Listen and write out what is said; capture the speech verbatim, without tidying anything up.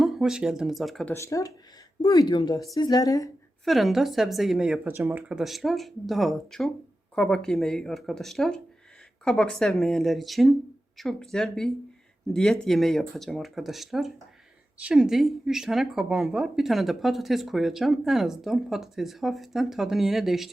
Hoş geldiniz arkadaşlar. Bu videomda sizlere fırında sebze yemeği yapacağım arkadaşlar. Daha çok kabak yemeği arkadaşlar. Kabak sevmeyenler için çok güzel bir diyet yemeği yapacağım arkadaşlar. Şimdi üç tane kabağım var. Bir tane de patates koyacağım. En azından patates hafiften tadını yine değiştirecek.